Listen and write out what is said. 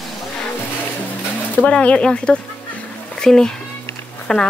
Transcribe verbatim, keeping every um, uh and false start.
Coba yang yang situ sini. Kenapa?